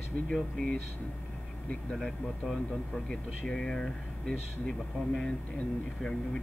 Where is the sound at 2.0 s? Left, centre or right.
Centre.